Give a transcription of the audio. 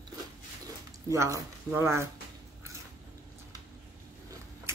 Y'all, no lie.